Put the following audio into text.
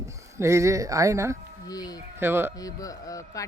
हे जे आहे ना, हे हे. हे.